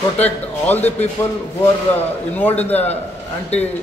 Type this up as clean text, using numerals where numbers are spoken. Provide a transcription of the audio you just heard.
Protect all the people who are involved in the anti.